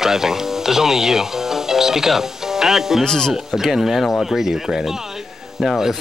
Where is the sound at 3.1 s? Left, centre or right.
Left.